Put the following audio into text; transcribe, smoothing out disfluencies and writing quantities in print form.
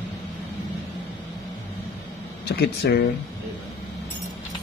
Sakit, sir.